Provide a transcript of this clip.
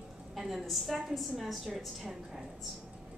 And then the second semester, it's 10 credits.